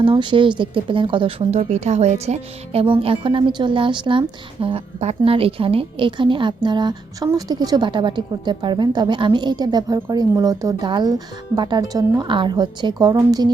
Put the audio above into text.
শেষ, দেখতে পেলেন কত সুন্দর পিঠা হয়েছে। এবং এখন আমি চলে আসলাম বাটনার এখানে। এখানে আপনারা সমস্ত কিছু বাটাবাটি করতে পারবেন, তবে আমি এইটা ব্যবহার করি মূলত ডাল বাটার জন্য, আর হচ্ছে গরম জিনিস।